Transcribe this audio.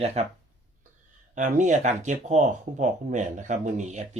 นะครับ มีอาการเจ็บคอคุณพ่อคุณแม่นะครับมื้อนี้แอด